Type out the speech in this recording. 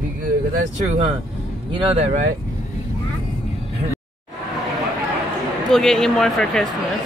Be good, because that's true, huh? You know that, right? We'll get you more for Christmas.